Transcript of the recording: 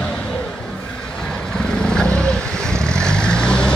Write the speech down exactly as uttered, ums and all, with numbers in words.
(no speech)